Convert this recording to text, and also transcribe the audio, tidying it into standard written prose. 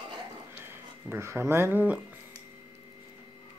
Besciamella.